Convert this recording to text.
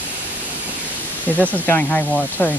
See, this is going haywire too.